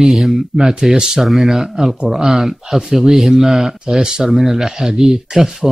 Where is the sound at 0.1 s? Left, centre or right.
Centre.